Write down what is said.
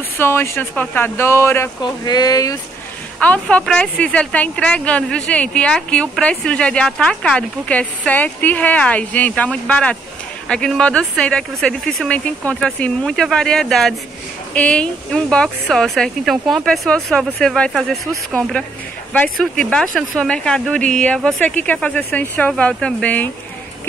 Sons, transportadora, correios. Aonde for preciso, ele tá entregando, viu, gente? E aqui o precinho já é de atacado, porque é R$ 7, gente, tá muito barato. Aqui no Moda Center, é que você dificilmente encontra, assim, muita variedade em um box só, certo? Então, com uma pessoa só, você vai fazer suas compras, vai surtir bastante sua mercadoria. Você que quer fazer seu enxoval também, que